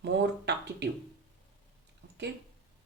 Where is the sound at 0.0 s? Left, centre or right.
Right.